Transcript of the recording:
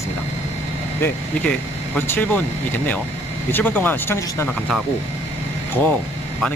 네, 이렇게 벌써 7분이 됐네요. 이 7분 동안 시청해주신다면 감사하고 더 많은